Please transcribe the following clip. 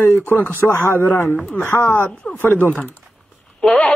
Ay kulanka soo xaadiraan, maxaad fali doontaan?